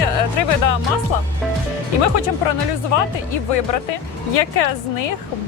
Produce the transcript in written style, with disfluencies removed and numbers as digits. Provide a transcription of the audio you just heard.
Три вида масла, і ми хочемо проаналізувати і вибрати, яке з них.